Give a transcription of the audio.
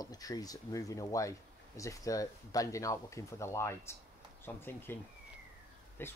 The trees moving away as if they're bending out looking for the light. So I'm thinking this.